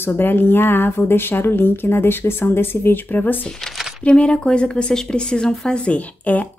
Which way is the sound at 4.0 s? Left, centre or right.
Left.